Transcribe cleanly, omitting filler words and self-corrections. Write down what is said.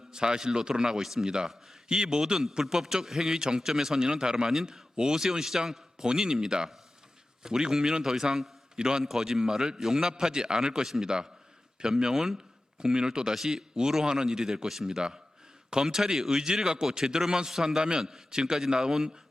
사실로 드러나고 있습니다. 이 모든 불법적 행위 정점의 선의는 다름 아닌 오세훈 시장 본인입니다. 우리 국민은 더 이상 이러한 거짓말을 용납하지 않을 것입니다. 변명은 국민을 또다시 우롱하는 일이 될 것입니다. 검찰이 의지를 갖고 제대로만 수사한다면 지금까지 나온